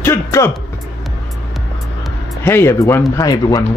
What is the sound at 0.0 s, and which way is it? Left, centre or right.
Music, centre.